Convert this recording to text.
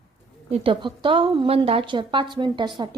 इथं फक्त मंद आचेवर 5 मिनिटासाठी.